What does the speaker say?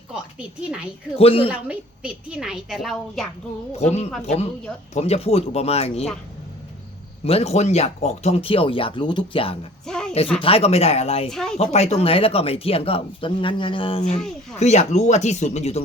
เกาะติดที่ไหนคือเราไม่ติดที่ไหนแต่เราอยากรู้ ผม เรามีความอยากรู้เยอะ ผมจะพูดอุปมาอย่างนี้ จ้ะ เหมือนคนอยากออกท่องเที่ยวอยากรู้ทุกอย่างอะ ใช่ แต่สุดท้ายก็ไม่ได้อะไร ใช่ เพราะไปตรงไหนแล้วก็ไม่เที่ยงก็งั้นงั้นงั้น ใช่ค่ะ คืออยากรู้ว่าที่สุดมันอยู่ตรง